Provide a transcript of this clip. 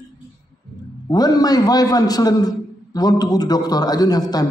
When my wife and children want to go to doctor, I don't have time.